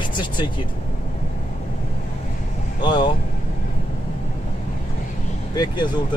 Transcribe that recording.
Chceš cítit. No jo. Pěkně, Zulte.